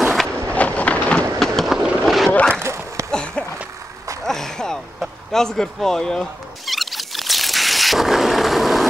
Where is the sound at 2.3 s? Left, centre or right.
Left.